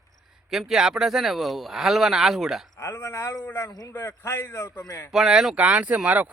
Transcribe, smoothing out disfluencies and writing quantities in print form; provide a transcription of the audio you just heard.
કેમ કે આપણે છે ને હાલવાના આલહુડા. હાલવાના હાલવડા ને હુંડો એ ખાઈ જાવ તમે. પણ એનું કારણ છે મારો.